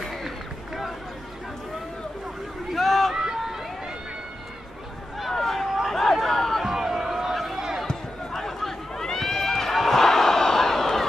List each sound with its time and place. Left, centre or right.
2.7 s run: centre
3.1 s run: centre
5.3 s a sound: centre
5.9 s chatter: centre
6.6 s a sound: centre
7.8 s run: centre